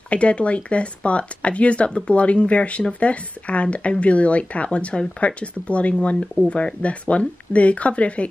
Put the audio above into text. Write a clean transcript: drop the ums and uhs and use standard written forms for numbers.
I did like this, but I've used up the blurring version of this and I really like that one, so I would purchase the blurring one over this one. The CoverFX